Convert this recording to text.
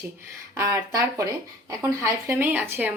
আর তারপরে এখন হাই ফ্লেমেই আছে।